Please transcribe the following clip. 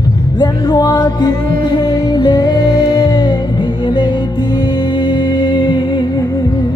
Lenrual tin hei le di lei ti.